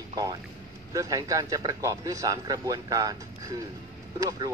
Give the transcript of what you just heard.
ก่อน โดยแผนการจะประกอบด้วย 3 กระบวนการ คือ รวบรวม